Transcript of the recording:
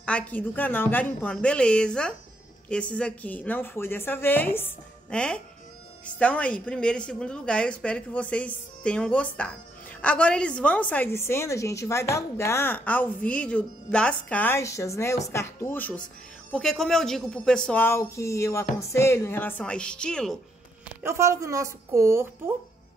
Aqui do canal Garimpando Beleza. Esses aqui não foi dessa vez, né? Estão aí, primeiro e segundo lugar. Eu espero que vocês tenham gostado. Agora eles vão sair de cena, gente, vai dar lugar ao vídeo das caixas, né? Os cartuchos. Porque como eu digo pro pessoal que eu aconselho em relação a estilo, eu falo que o nosso corpo,